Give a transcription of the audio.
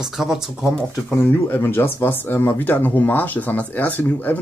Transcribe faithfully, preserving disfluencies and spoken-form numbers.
Cover zu kommen auf den, von den New Avengers, was äh, mal wieder eine Hommage ist an das erste New Avengers.